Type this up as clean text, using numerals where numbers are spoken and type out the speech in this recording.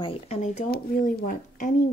White, and I don't really want any